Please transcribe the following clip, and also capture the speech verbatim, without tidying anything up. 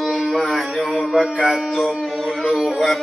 Rumahnya bakato puluh.